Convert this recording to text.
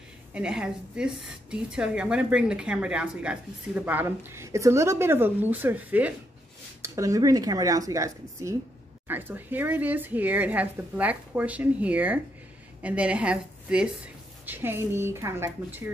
And it has this detail here. I'm going to bring the camera down so you guys can see the bottom. It's a little bit of a looser fit, but let me bring the camera down so you guys can see. All right, so here it is here. It has the black portion here, and then it has this chainy kind of like material.